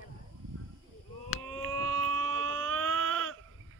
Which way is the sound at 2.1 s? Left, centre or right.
Right.